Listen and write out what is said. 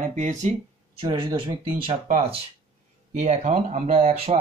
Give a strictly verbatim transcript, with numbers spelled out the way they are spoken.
পেয়েছি চুরাশি দশমিক তিন সাত পাঁচ। এই এখন আমরা একশো।